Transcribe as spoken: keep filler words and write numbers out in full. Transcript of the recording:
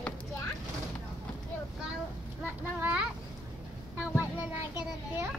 Jack, yung kang mga ang white na na gonna do.